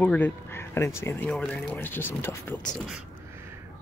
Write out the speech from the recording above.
It. I didn't see anything over there anyways, just some ToughBuilt stuff.